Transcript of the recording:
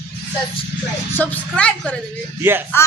Subscribe କରିଦେବେ। Yes.